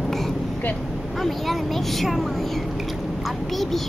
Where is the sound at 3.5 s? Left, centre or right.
Centre.